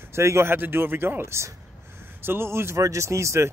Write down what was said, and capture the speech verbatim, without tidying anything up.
So they're gonna have to do it regardless. So Lil Uzi Vert just needs to